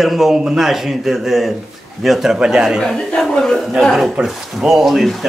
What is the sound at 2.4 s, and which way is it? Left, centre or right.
Speech, centre.